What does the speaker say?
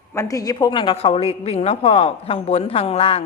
วันที่26นั่นก็เขาเลขวิ่งแล้วพ่อทั้งบนทั้งล่าง